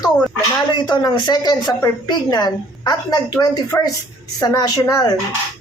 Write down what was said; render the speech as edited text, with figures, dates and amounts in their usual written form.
Nanalo ito ng second sa Perpignan at nag 21st sa national.